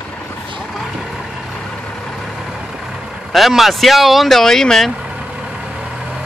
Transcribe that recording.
Está demasiado hondo ahí, man.